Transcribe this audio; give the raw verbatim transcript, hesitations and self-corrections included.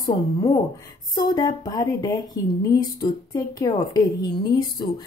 Some more. So that body there, he needs to take care of it. He needs to.